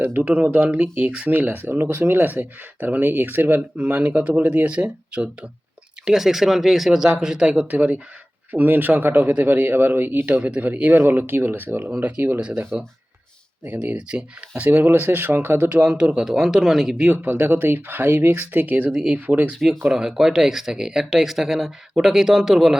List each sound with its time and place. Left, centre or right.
0.0 s speech: right
0.6 s speech: right
6.1 s speech: centre
7.7 s speech: right
10.4 s speech: right
11.9 s speech: right
13.7 s speech: right
14.8 s speech: right
15.8 s speech: centre
17.1 s speech: right
18.9 s speech: centre
19.1 s speech: right
19.5 s speech: centre